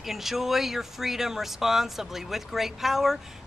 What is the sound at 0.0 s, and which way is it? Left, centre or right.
Speech, centre.